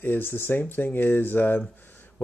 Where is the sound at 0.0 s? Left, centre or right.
Left.